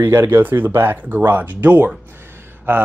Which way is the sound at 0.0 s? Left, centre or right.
Right.